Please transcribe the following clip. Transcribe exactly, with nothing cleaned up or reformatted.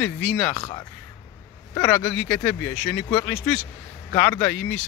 ვინა ხარ და რა გაგიკეთებია შენი ქვეყნისთვის გარდა იმისა.